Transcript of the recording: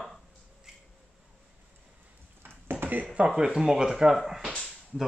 И това, което мога така да